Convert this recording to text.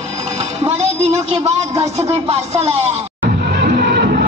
बड़े दिनों के बाद घर से कोई पार्सल आया है।